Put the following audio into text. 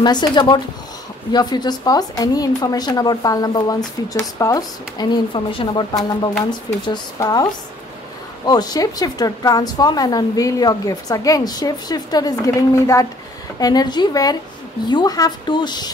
Message about your future spouse. Any information about pile number one's future spouse? Any information about pile number one's future spouse? Oh, shapeshifter, transform and unveil your gifts. Again, shapeshifter is giving me that energy where you have to